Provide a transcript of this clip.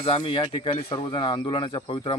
आज आम्ही या ठिकाणी सर्वजण आंदोलनाच्या पवित्रा.